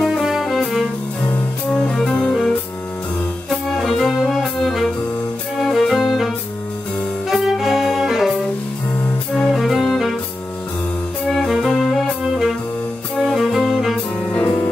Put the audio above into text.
(no speech)